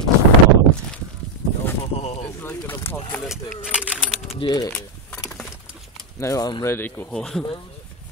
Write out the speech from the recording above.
It's like an apocalyptic. Yeah. Now I'm ready to go home.